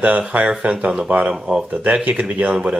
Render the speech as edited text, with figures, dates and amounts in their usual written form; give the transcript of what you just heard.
The Hierophant on the bottom of the deck. You could be dealing with